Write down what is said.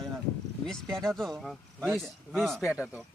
20 fat હતો. 20 fat હતો.